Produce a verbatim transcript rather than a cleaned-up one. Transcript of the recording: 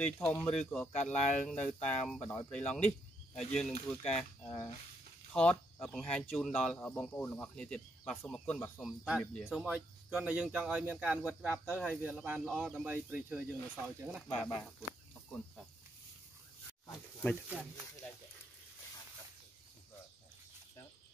ធំឬក៏កាត់ឡើងនៅតាមបណ្ដោយព្រៃឡង់នេះ យើងនឹងធ្វើការថតបង្ហាញជូនដល់បងប្អូនទាំងអស់គ្នាទៀត។ បាទ សូមអរគុណ។ បាទ សូមជម្រាបលា។ សូមឲ្យគ្រាន់តែយើងចង់ឲ្យមានការអនុវត្តច្បាប់ទៅ ហើយវាបានល្អ ដើម្បីព្រៃឈើយើងនៅសល់អញ្ចឹងណា។ បាទ បាទ អរគុណ អរគុណ។ បាទ។ មិន។